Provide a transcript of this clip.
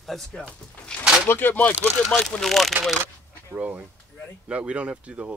Let's go. All right, look at Mike. Look at Mike when you're walking away. Rolling. You ready? No, we don't have to do the whole.